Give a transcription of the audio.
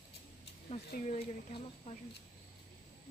Must be really good at camouflaging.